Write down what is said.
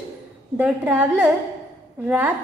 The traveler wrapped.